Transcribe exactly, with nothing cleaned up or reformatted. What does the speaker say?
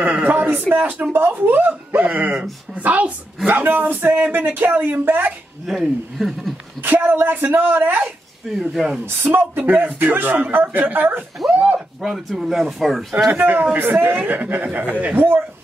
Probably smashed them both. Woo! Sauce. You know what I'm saying? Been to Cali and back. Yeah. Cadillacs and all that. Still got them. Smoked the best kush from earth to earth. Brought it to Atlanta first. You know what I'm saying? Wore.